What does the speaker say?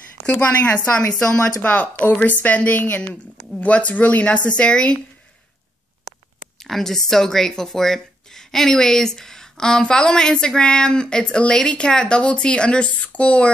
Couponing has taught me so much about overspending and what's really necessary. I'm just so grateful for it. Anyways, follow my Instagram. It's ladycat double T underscore.